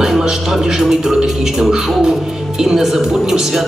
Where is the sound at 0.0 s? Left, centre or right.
Centre.